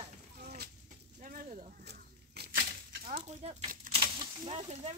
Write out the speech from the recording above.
نه.